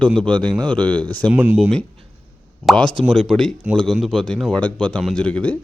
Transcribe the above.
வந்து பார்த்திங்கன்னா ஒரு செம்மண் பூமி. வாஸ்து முறைப்படி உங்களுக்கு வந்து பார்த்திங்கன்னா வடக்கு பார்த்து அமைஞ்சிருக்குது.